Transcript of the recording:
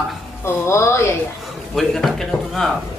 Oh, iya, iya. Boleh kata kena tu nah.